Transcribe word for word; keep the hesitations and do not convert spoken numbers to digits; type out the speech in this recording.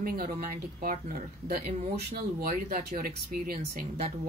A romantic partner, the emotional void that you're experiencing, that